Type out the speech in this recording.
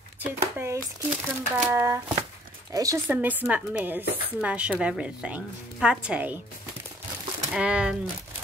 Toothpaste, cucumber. It's just a mismatch of everything. Pate.